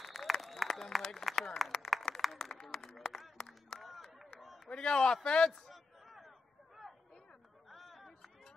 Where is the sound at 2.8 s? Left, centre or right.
Centre.